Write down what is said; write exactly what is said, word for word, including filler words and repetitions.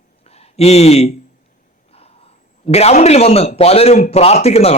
ഈ ഗ്രൗണ്ടിൽ വന്ന് പലരും പ്രാർത്ഥിക്കുന്ന.